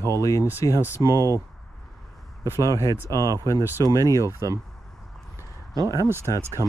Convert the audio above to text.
Holly, and you see how small the flower heads are when there's so many of them. Oh, Amistad's come